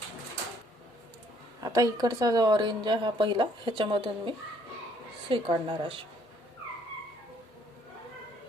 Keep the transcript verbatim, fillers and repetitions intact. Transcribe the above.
आता इकडचा जो ऑरेंज आहे हा पहिला, ह्याच्यामधून मी सुई काढणार अशी.